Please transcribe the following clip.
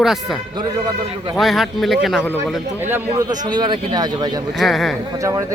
রাস্তা। কয় হাট মিলে কেনা হলো বলেন তো? এটা মূলত শনিবারে কিনা আছে ভাইজান, বুঝছেন? হ্যাঁ। খোঁচাবাড়িতে।